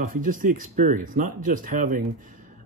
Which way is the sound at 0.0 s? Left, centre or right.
Right.